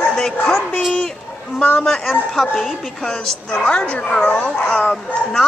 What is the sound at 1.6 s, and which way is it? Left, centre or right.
Speech, left.